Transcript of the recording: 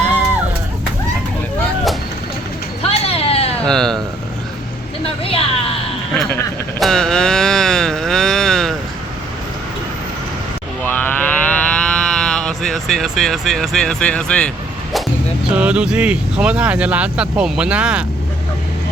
Thailand. เออ Maria. เออเออเออว้าวเอาสิเอาสิเอาสิเอาสิเอาสิเอาสิเอาสิเธอดูสิเขามาถ่ายในร้านตัดผมมาหน้า